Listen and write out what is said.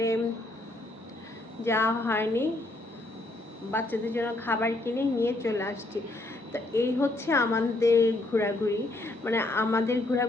যাওয়া হয়নি, বাচ্চাদের জন্য খাবার কিনে নিয়ে চলে আসছি। তো এই হচ্ছে আমাদের ঘোরাঘুরি, মানে আমাদের ঘোরা।